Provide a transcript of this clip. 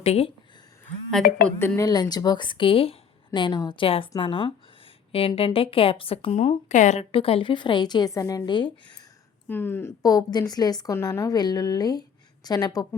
అది పొద్దున్నే లంచ్ బాక్స్కి నేను చేస్తున్నాను. ఏంటంటే క్యాప్సికము క్యారెట్ కలిపి ఫ్రై చేశానండి. పోపు దినుసులు వేసుకున్నాను, వెల్లుల్లి, శనగపప్పు.